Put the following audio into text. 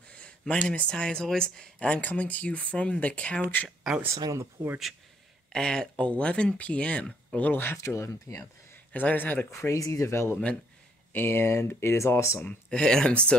My name is Ty, as always, and I'm coming to you from the couch outside on the porch at 11 p.m., or a little after 11 p.m., because I just had a crazy development, and it is awesome, and I'm so